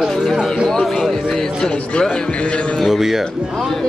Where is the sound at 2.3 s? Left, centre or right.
Left.